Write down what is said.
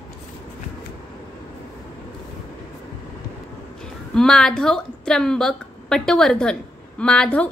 Madhav Trimbak Patwardhan. Madhav.